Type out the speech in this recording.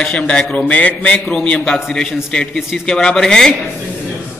Potassium dichromate में chromium का oxidation state किस चीज के बराबर है?